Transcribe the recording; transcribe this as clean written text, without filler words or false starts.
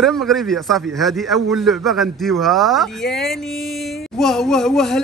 مغربية. صافي هذه أول لعبه غنديوها. لياني. واه واه واه.